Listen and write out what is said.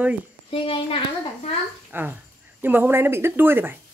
Thì ngày nào nó chẳng thăm. À, nhưng mà hôm nay nó bị đứt đuôi thì phải.